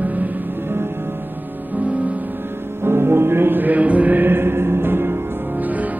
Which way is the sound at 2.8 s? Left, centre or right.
Right.